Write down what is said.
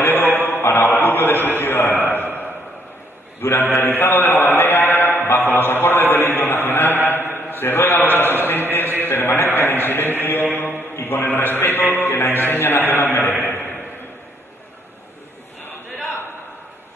Toledo para orgullo de sus ciudadanos. Durante el izado de la bandera, bajo los acordes del himno nacional, se ruega a los asistentes permanezcan en silencio y con el respeto que la enseña nacional merece.